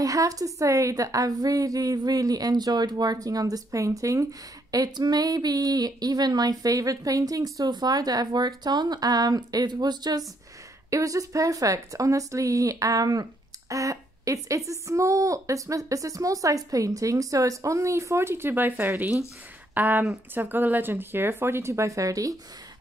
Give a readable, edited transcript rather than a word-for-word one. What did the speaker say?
I have to say that I really, really enjoyed working on this painting. It may be even my favorite painting so far that I've worked on. It was just perfect, honestly. It's a small size painting, so it's only 42 by 30. So I've got a legend here, 42 by 30.